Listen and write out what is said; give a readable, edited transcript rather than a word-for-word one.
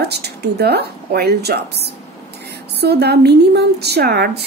To the oil drops. So the minimum charge